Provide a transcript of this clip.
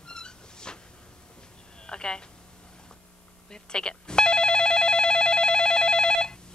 Okay. Take it.